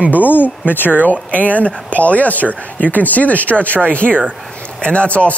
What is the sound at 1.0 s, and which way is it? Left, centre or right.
Speech, left.